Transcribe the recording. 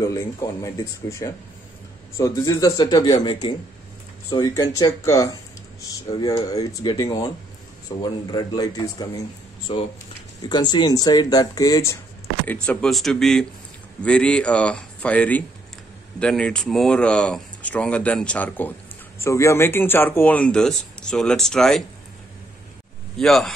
Link on my description. So this is the setup we are making. So you can check it's getting on. So one red light is coming. So you can see inside that cage, it's supposed to be very fiery. Then it's more stronger than charcoal. So we are making charcoal in this. So let's try. Yeah.